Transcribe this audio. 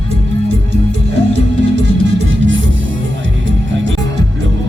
สวยขยี้